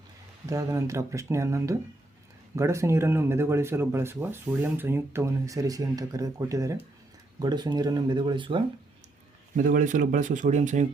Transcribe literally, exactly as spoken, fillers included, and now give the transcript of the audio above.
ಇದಾದ ನಂತರ ಪ್ರಶ್ನೆ ಹನ್ನೊಂದು, ಗಡಸು ನೀರನ್ನು ಮೆದುಗೊಳಿಸಲು ಬಳಸುವ ಸೋಡಿಯಂ ಸಂಯುಕ್ತವನ್ನು ಹೆಸರಿಸಿ ಅಂತ ಕರೆ ಕೊಟ್ಟಿದ್ದಾರೆ. ಗಡಸು ನೀರನ್ನು ಮೆದುಗೊಳಿಸುವ ಮೆದುಗೊಳಿಸಲು ಬಳಸುವ ಸೋಡಿಯಂ ಸಂಯುಕ್ತ.